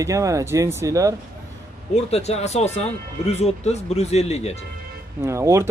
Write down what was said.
Ekan mana jensilar. O'rtacha asosan 130 150 gacha. O'rta.